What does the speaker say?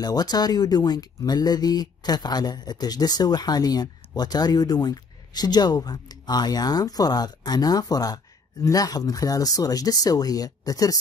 What are you doing؟ ما الذي تفعله؟ انت إيش تسوي حاليا؟ What are you doing؟ شو تجاوبها؟ I am فراغ، أنا فراغ. نلاحظ من خلال الصورة إيش تسوي هي؟ ترسم.